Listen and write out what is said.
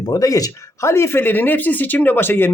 Bunu da geç. Halifelerin hepsi seçimle başa gelmiş.